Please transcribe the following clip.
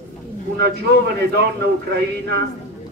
Una giovane donna ucraina.